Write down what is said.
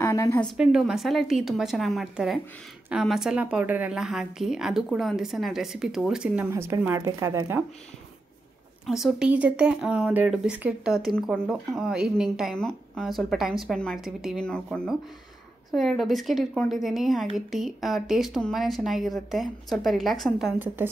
ನನ್ನ ಹಸ್ಬೆಂಡು ಮಸಾಲೆ ಟೀ ತುಂಬ ಚೆನ್ನಾಗಿ ಮಾಡ್ತಾರೆ, ಮಸಾಲ ಪೌಡರೆಲ್ಲ ಹಾಕಿ. ಅದು ಕೂಡ ಒಂದು ದಿವಸ ನಾನು ರೆಸಿಪಿ ತೋರಿಸ್ತೀನಿ ನಮ್ಮ ಹಸ್ಬೆಂಡ್ ಮಾಡಬೇಕಾದಾಗ. ಸೊ ಟೀ ಜೊತೆ ಒಂದೆರಡು ಬಿಸ್ಕೆಟ್ ತಿನ್ಕೊಂಡು ಈವ್ನಿಂಗ್ ಟೈಮು ಸ್ವಲ್ಪ ಟೈಮ್ ಸ್ಪೆಂಡ್ ಮಾಡ್ತೀವಿ ಟಿವಿ ನೋಡಿಕೊಂಡು. ಸೊ ಎರಡು ಬಿಸ್ಕೆಟ್ ಇಟ್ಕೊಂಡಿದ್ದೀನಿ, ಹಾಗೆ ಟೀ ಟೇಸ್ಟ್ ತುಂಬಾ ಚೆನ್ನಾಗಿರುತ್ತೆ, ಸ್ವಲ್ಪ ರಿಲ್ಯಾಕ್ಸ್ ಅಂತ ಅನಿಸುತ್ತೆ.